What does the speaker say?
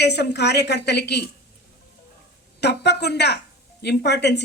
తెలుగుదేశం కార్యకర్తలకి తప్పకుండా ఇంపార్టెన్స్.